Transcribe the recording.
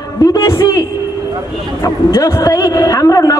विदेशी जस्तै हाम्रो।